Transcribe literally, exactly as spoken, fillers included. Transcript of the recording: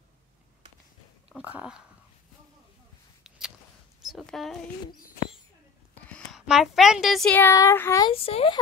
Okay. So guys, my friend is here. Hi, say